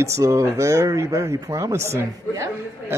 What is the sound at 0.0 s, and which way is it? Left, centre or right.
Speech, right.